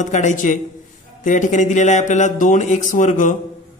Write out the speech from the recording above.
काढायची आहे. तर या ठिकाणी दिलेला आहे आपल्याला 2x वर्ग.